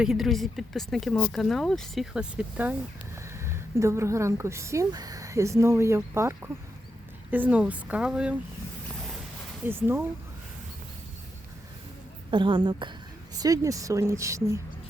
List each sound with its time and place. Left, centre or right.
0.0 s a woman's voice: centre
9.6 s speech: centre
12.3 s a woman's voice: centre